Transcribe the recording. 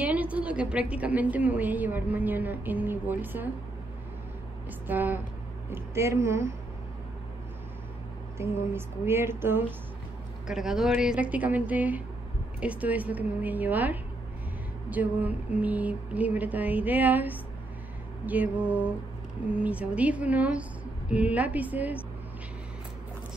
Bien, esto es lo que prácticamente me voy a llevar mañana en mi bolsa. Está el termo, tengo mis cubiertos, cargadores. Prácticamente esto es lo que me voy a llevar. Llevo mi libreta de ideas, llevo mis audífonos, lápices.